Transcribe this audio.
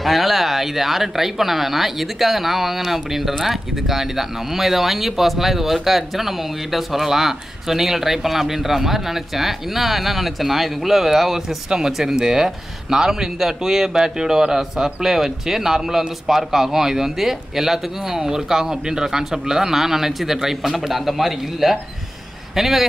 அதனால் இதை யாரும் ட்ரை பண்ண வேணாம். எதுக்காக நான் வாங்கினேன் அப்படின்றத இதுக்காண்டி தான். நம்ம இதை வாங்கி பர்சனலாக இது ஒர்க்காக இருந்துச்சுன்னா நம்ம உங்ககிட்ட சொல்லலாம், ஸோ நீங்களும் ட்ரை பண்ணலாம் அப்படின்ற மாதிரி நினச்சேன். இன்னும் என்ன நினச்சேன்னா, இதுக்குள்ளே ஏதாவது ஒரு சிஸ்டம் வச்சுருந்து நார்மல் இந்த 2A பேட்டரியோட வர சப்ளை வச்சு நார்மலாக வந்து ஸ்பார்க் ஆகும், இது வந்து எல்லாத்துக்கும் ஒர்க் ஆகும் அப்படின்ற கான்செப்டில் தான் நான் நினச்சி இதை ட்ரை பண்ணேன். பட் அந்த மாதிரி இல்லை. எனிவே.